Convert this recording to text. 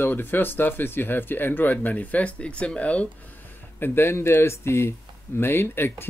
So the first stuff is you have the AndroidManifest XML, and then there's the main